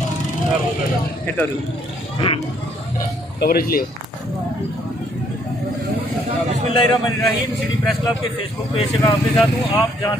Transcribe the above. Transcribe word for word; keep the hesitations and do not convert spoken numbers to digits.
Coverage लियो। बिस्मिल्लाहिर्रहमानिर्रहीम। City press club के Facebook page से मैं आपके साथ हूँ। आप जहाँ।